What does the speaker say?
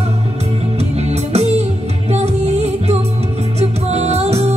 दिल में कहीं तुम छुपा लो।